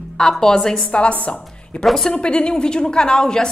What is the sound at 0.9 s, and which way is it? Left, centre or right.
A woman's voice, left.